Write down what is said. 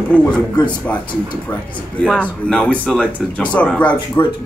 Pool was a good spot to practice it. Yes. Wow. Now we still like to jump What's up, around. Grouch?